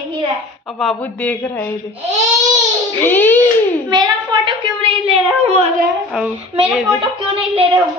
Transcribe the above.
अब बाबू देख रहे हैं। मेरा फोटो क्यों नहीं ले रहा हो? मेरा फोटो क्यों नहीं ले रहे हो?